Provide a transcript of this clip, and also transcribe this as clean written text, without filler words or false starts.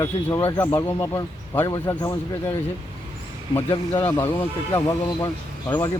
દક્ષિણ સૌરાષ્ટ્રના ભાગોમાં પણ ભારે વરસાદ થવાની શક્યતા રહેશે. મધ્ય ગુજરાતના ભાગોમાં કેટલાક ભાગોમાં પણ હળવાથી.